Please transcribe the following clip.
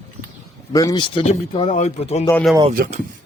Benim istediğim bir tane iPad. Onu da annem alacak.